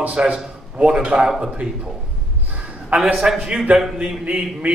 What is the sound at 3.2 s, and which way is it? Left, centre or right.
Speech, centre.